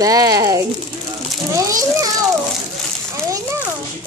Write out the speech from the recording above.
Bag. I know. I know.